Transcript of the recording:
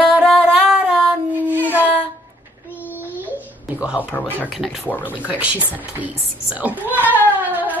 Da, da, da, da, da. Let me go help her with her Connect 4 really quick. She said please, so. Whoa!